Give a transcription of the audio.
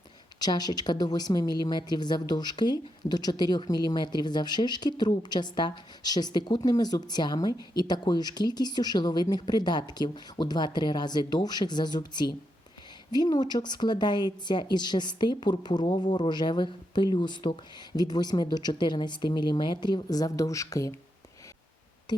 Чашечка до 8 мм завдовжки, до 4 мм завширшки трубчаста, з шестикутними зубцями і такою ж кількістю шиловидних придатків у 2-3 рази довших за зубці. Віночок складається із шести пурпурово-рожевих пелюсток від 8 до 14 мм завдовжки.